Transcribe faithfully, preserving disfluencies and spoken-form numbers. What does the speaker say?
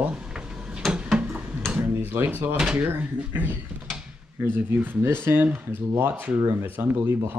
Turn these lights off here. Here's a view from this end. There's lots of room. It's unbelievable how